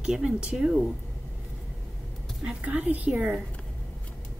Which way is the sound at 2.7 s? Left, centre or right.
Right.